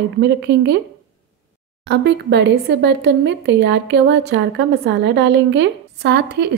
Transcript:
Side में रखेंगे। अब एक बड़े से बर्तन में तैयार किया हुआ अचार का मसाला डालेंगे। साथ ही।